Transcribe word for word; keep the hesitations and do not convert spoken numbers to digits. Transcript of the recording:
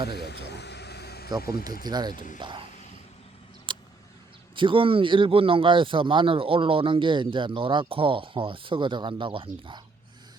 기다려야죠. 조금 더 기다려야 됩니다. 지금 일부 농가에서 마늘 올라오는 게 이제 노랗고 어, 썩어져 간다고 합니다.